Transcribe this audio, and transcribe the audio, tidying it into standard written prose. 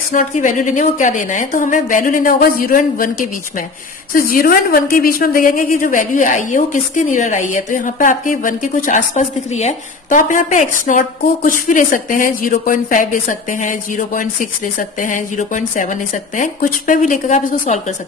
X not की value लेनी है वो क्या लेना है, तो हमें वैल्यू लेना होगा 0 एंड 1 के बीच में। सो 0 एंड 1 के बीच में हम देखेंगे कि जो वैल्यू आई है वो किसके नियर I है। तो यहाँ पे आपके 1 के कुछ आसपास दिख रही है, तो आप यहाँ पे एक्स not को कुछ भी ले सकते हैं, 0.5 ले सकते हैं, 0.6 ले सकते हैं, 0.7 ले सकते हैं, कुछ पे भी लेकर आप इसको सॉल्व कर सकते हैं।